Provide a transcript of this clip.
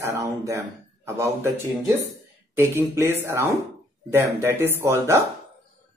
Around them, about the changes taking place around them, that is called the